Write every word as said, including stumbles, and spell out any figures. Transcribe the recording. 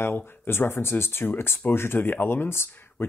There's references to exposure to the elements, which